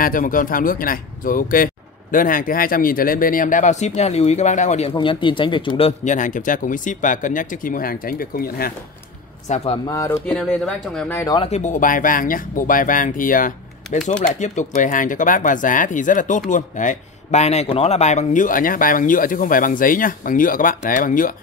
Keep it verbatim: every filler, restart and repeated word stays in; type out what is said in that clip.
Cho một con phao nước như này. Rồi ok. Đơn hàng từ hai trăm nghìn trở lên bên em đã bao ship nhá. Lưu ý các bác đã gọi điện không nhắn tin tránh việc trùng đơn. Nhận hàng kiểm tra cùng với ship và cân nhắc trước khi mua hàng, tránh việc không nhận hàng. Sản phẩm đầu tiên em lên cho bác trong ngày hôm nay đó là cái bộ bài vàng nhá. Bộ bài vàng thì bên shop lại tiếp tục về hàng cho các bác và giá thì rất là tốt luôn. Đấy. Bài này của nó là bài bằng nhựa nhá, bài bằng nhựa chứ không phải bằng giấy nhá, bằng nhựa các bạn. Đấy, bằng nhựa.